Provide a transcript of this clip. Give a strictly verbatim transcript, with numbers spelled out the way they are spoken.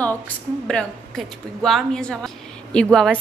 Inox com branco, que é tipo igual a minha geladeira. Igual essa.